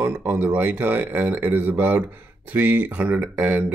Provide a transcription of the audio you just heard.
On the right eye, and it is about 300 and